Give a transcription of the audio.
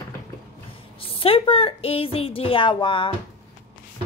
Super easy DIY.